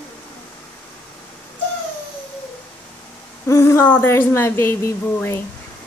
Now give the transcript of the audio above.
Oh, there's my baby boy.